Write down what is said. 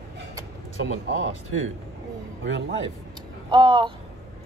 Someone asked who? Are we on live? Oh.